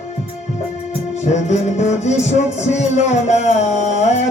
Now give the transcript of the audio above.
সেদিন বুঝি সুখ ছিল না।